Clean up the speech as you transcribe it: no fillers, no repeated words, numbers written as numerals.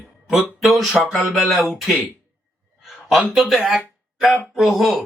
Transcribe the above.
প্রত্যহ সকালবেলা উঠে অন্তত একটা প্রহর।